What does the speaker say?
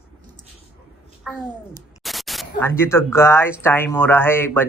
हाँ जी, तो guys time हो रहा है 1 बज।